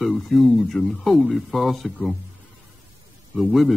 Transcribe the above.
So huge and wholly farcical. The women.